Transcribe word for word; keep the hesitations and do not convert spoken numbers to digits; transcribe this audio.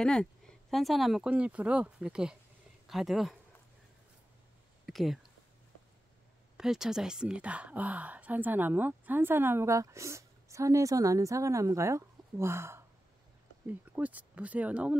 는 산사나무 꽃잎으로 이렇게 가득 이렇게 펼쳐져 있습니다. 와, 산사나무. 산사나무가 산에서 나는 사과나무인가요? 와, 꽃 보세요. 너무.